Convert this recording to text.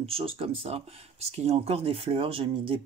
Une chose comme ça, parce qu'il y a encore des fleurs, j'ai mis des